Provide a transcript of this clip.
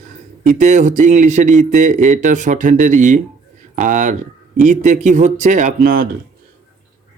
ইতে হচ্ছে ইংলিশের ইতে, এটা শর্ট হ্যান্ডের ই। আর ইতে কি হচ্ছে আপনার?